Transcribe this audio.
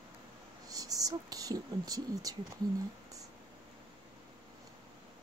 She's so cute when she eats her peanuts.